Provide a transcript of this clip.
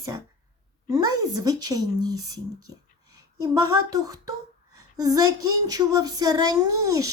Найзвичайнісінькі. І багато хто закінчувався раніше.